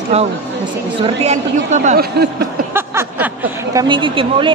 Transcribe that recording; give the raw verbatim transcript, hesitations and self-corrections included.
Oh, swertian pag ka ba? Kami gyud kay mauli.